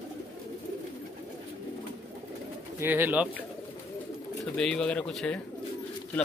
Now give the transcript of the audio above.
ये है लॉफ्ट, तो बेबी वगैरह कुछ है। चलो।